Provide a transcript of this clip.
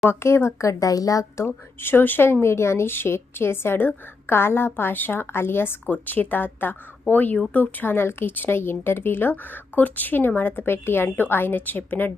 ఒకే ఒక్క డైలాగ్తో సోషల్ మీడియాని షేక్ చేశాడు కాలా పాషా అలియాస్ కుర్చీ తాత. ఓ యూట్యూబ్ ఛానల్కి ఇచ్చిన ఇంటర్వ్యూలో కుర్చీని మడతపెట్టి అంటూ ఆయన చెప్పిన.